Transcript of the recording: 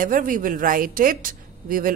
Whenever we will write it, we will